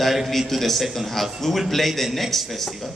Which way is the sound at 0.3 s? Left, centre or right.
Centre.